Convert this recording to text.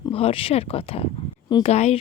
ভরসার কথা। গায়ের।